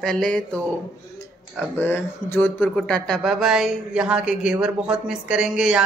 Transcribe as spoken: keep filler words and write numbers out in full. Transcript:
पहले तो अब जोधपुर को tata bye bye. यहाँ के घेवर बहुत मिस करेंगे। यहाँ।